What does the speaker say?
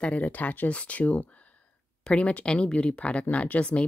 that it attaches to pretty much any beauty product, not just